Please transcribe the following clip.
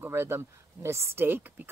Algorithm mistake.